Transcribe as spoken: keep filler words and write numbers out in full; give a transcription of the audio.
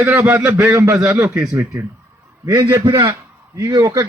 హైదరాబాద్ లో బేగం బజార్ లో కేసు పెట్టిండు. నేను చెప్పిన ఇవి ఒక.